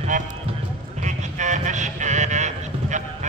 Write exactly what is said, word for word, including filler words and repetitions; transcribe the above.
Modlicie się.